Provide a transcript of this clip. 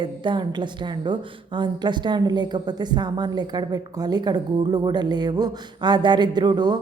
పెద్ద అంట్ల స్టాండు. ఆ అంట్ల స్టాండ్ లేకపోతే సామాన్లు ఎక్కడ పెట్టుకోవాలి? ఇక్కడ గూళ్ళు కూడా లేవు. ఆ దరిద్రుడు.